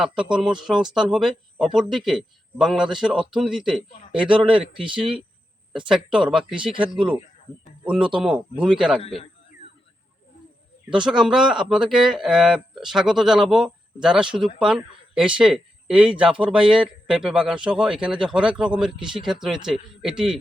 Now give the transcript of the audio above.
আত্মকর্মসংস্থান হবে, অপরদিকে বাংলাদেশের অর্থনীতিতে এই ধরনের কৃষি সেক্টর বা কৃষিক্ষেতগুলো অন্যতম ভূমিকা রাখবে। দর্শক, আমরা আপনাদেরকে স্বাগত জানাবো যারা সুযোগ পান এসে এই জাফর ভাইয়ের পেঁপে বাগান সহ এখানে যে হরেক রকমের কৃষিক্ষেত্র রয়েছে এটি।